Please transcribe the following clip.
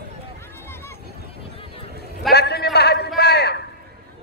Lakini bahati mbaya.